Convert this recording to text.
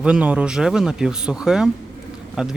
Вино рожеве напівсухе.